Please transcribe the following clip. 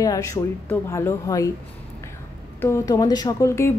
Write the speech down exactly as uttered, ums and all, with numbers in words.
আর শরীর তো ভালো হয়। তো তোমাদের সকলকেই।